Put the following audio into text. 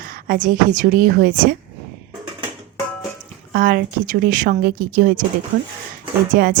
আজকে খিচুড়ি হয়েছে। আর খিচুড়ির সঙ্গে কী কী হয়েছে দেখুন, এই যে আছে।